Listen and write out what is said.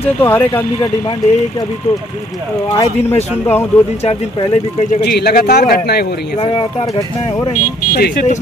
तो हर एक आदमी का डिमांड यही है कि अभी तो आए दिन मैं सुन रहा हूँ, 2 दिन 4 दिन पहले भी कई जगह जी लगातार घटनाएं हो रही हैं, लगातार घटनाएं हो रही हैं। तो।